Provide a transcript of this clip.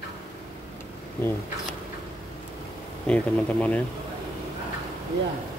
Nih teman-teman ya. Iya.